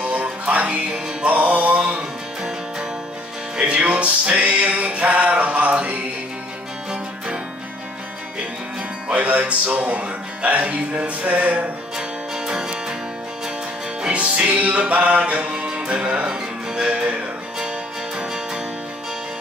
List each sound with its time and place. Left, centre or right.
0.0 s music: right
3.5 s music: right
9.1 s speech: right
12.4 s music: centre
14.1 s music: right
18.1 s music: centre